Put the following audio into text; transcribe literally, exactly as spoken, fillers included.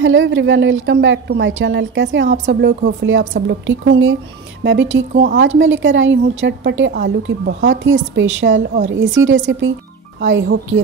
Hello everyone, welcome back to my channel. कैसे हैं आप सब लोग? होपफुली आप सब लोग ठीक होंगे। मैं भी ठीक हूँ। आज मैं लेकर आई हूँ चटपटे आलू की बहुत ही स्पेशल और easy recipe. I hope कि।